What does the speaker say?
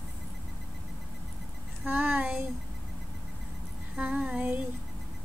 Hi. Hi.